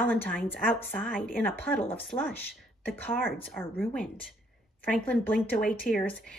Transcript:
Valentines outside in a puddle of slush. The cards are ruined. Franklin blinked away tears.